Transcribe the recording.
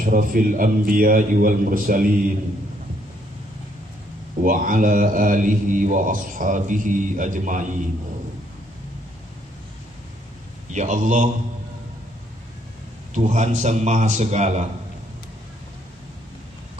Asyrafil anbiya'i wal mursalin, wa ala alihi wa ashabihi ajma'in. Ya Allah, Tuhan Sang Maha Segala,